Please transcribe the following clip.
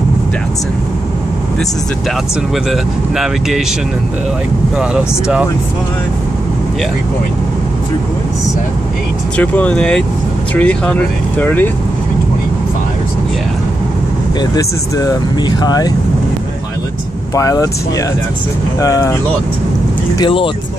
Datsun. This is the Datsun with the navigation and the, like, a lot of stuff. 3.5. Yeah. 3.3.7 8. 3.8, 330. 325 or something. Yeah. Yeah, this is the Mihai. Pilot. Pilot, yeah. That's it. Pilot. Pilot.